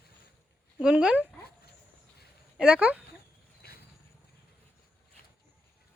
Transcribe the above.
গুনগুন, এ দেখো।